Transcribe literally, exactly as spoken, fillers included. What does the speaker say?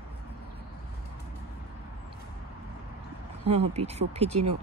Oh, beautiful pigeon up.